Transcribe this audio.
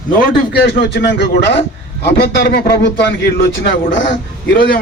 Notification వచ్చినాక కూడా అపధర్మ ప్రభుత్వానికి వీళ్ళు వచ్చినా కూడా ఈరోజు.